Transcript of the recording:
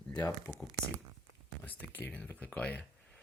Для покупців. Ось такий він викликає.